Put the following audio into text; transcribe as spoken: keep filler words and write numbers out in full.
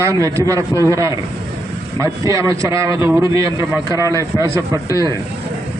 வெற்றி பெறப் போகிறார், மத்திய அமைச்சராவது உறுதி என்று மக்களாலே பேசப்பட்டு.